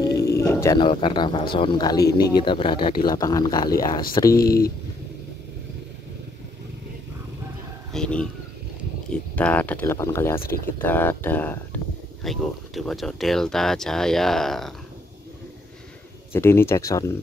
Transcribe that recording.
Channel Karnaval Sound. Kali ini kita berada di lapangan Kaliasri. Nah, ini kita ada di lapangan Kaliasri, kita ada di pojok Delta Jaya. Jadi ini cek sound.